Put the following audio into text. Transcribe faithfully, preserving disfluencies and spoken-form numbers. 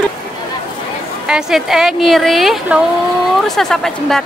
Exit E ngiri lurus sampai jembatan.